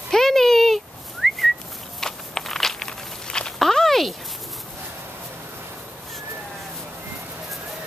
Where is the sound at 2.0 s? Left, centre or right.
Centre.